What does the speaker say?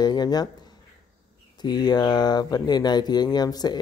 Anh em nhé. Thì vấn đề này thì anh em sẽ.